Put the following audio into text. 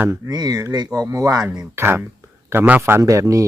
นี่เลขออกเมื่อวานนี่ ครับก็มาฝันแบบนี้